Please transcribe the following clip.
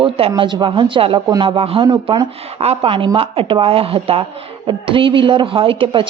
તેમજ વાહન ચાલકોના વાહનો પણ આ પાણીમાં અટવાયા હતા. થ્રી વ્હીલર હોય કે પછી